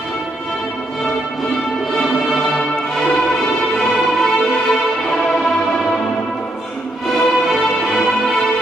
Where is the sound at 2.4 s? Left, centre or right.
Left.